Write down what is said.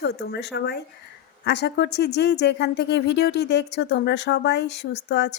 তোমরা সবাই? আশা করছি যেই যেখান থেকে ভিডিওটি দেখছো তোমরা সবাই সুস্থ আছো।